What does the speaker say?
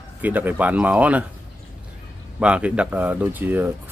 គេដឹកអីវ៉ាន់មកណាបាទគេដឹកដូចជា។